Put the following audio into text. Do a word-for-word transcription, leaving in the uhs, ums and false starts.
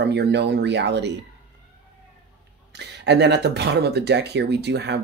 Your known reality. And then at the bottom of the deck here, we do have